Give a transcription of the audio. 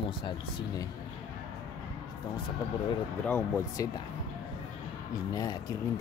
Vamos al cine. Estamos acá por ver Dragon Ball Z. Y nada, estoy.